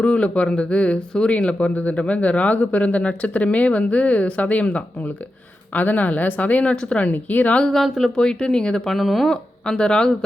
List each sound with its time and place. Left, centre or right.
0.0 s speech: centre
7.6 s speech: centre
9.3 s speech: centre